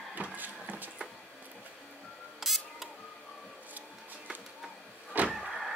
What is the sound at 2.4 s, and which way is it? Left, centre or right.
Camera, centre.